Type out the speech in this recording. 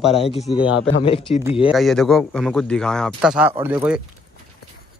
पर आए किसी के यहाँ पे, हमें एक चीज दी है, ये देखो हमें कुछ दिखाया आप सा। और देखो ये।